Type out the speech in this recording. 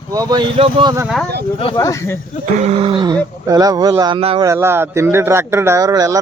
ಒಬ್ಬ ಇಲ್ಲೊಬ್ಬ ಅದಾನ ಯೂಟ್ಯೂಬ. ಎಲ್ಲ ಫುಲ್ ಅನ್ನಗಳೆಲ್ಲ ತಿಂಡಿ ಟ್ರ್ಯಾಕ್ಟರ್ ಡ್ರೈವರ್ಗಳೆಲ್ಲ.